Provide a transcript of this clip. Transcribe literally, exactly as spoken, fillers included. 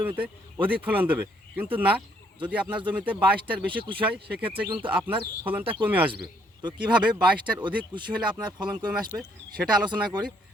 জমিতে অধিক ফলন দেবে, কিন্তু না, যদি আপনার জমিতে বাইশটার বেশি কুশি হয় সেক্ষেত্রে কিন্তু আপনার ফলনটা কমে আসবে। তো কিভাবে বাইশটার অধিক কুশি হলে আপনার ফলন কমে আসবে সেটা আলোচনা করি।